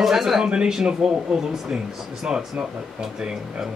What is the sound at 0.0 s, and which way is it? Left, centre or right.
A man's voice, centre.